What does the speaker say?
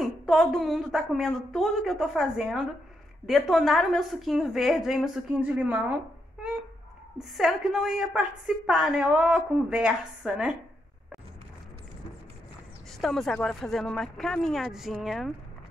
Todo mundo tá comendo tudo que eu tô fazendo. Detonaram meu suquinho verde aí, meu suquinho de limão. Disseram que não ia participar, né? Ó, conversa, né? Estamos agora fazendo uma caminhadinha.